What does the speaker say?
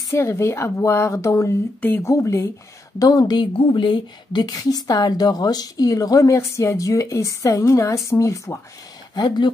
Servait à boire dans des gobelets de cristal de roche. Il remercia Dieu et Saint Ignace mille fois. هاد le.